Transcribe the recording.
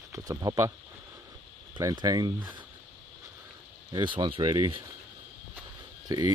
Got some hopper, plantain. This one's ready to eat.